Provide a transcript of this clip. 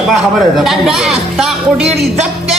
ما خبره ده. نه نه، ستا خو ډېر عزت دی.